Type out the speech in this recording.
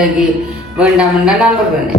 வேண்டாம்னா நான் சொல்றேன்.